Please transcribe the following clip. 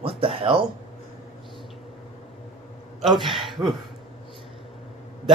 What the hell? Okay. Whew.